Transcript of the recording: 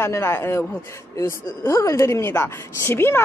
흙을 드립니다. 12만.